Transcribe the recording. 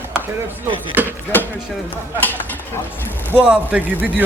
Şerefsiz olsun. Gelme şerefsiz. Bu haftaki video.